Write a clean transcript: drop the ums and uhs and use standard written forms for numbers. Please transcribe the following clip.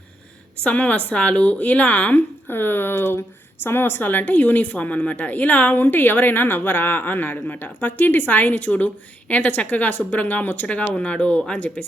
సమవస్త్రాలు ఇలా, సమవస్త్రాలు అంటే యూనిఫామ్ అనమాట. ఇలా ఉంటే ఎవరైనా నవ్వరా అన్నాడు అనమాట. పక్కింటి సాయిని చూడు, ఎంత చక్కగా శుభ్రంగా ముచ్చటగా ఉన్నాడో అని చెప్పేసి.